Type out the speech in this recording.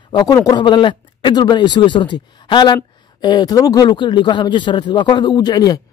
Waa kulan qurux badan leh, cid walbana ay sugayso runtii. Haaland 7 gool uu ka dhaliyay kooxda Manchester United, waa kooxda ugu jecel yahay.